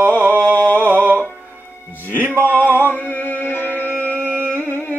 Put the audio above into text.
自慢。